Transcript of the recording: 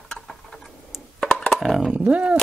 And